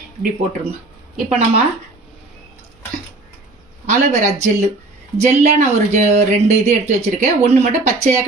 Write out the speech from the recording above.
இப்படி போட்டுருங்க. இப்போ நம்ம ஆலோவேரா ஜெல்லாக நான் ஒரு ரெண்டு இது எடுத்து வச்சுருக்கேன். ஒன்று மட்டும் பச்சையாக.